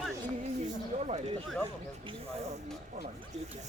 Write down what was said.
이게 올라와.